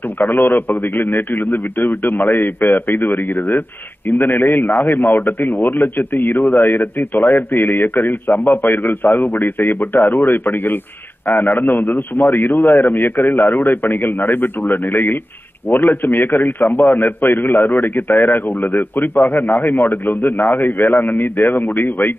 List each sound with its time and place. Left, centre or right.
0.3 s a man's voice: left
6.1 s a man's voice: left
6.4 s a man's voice: left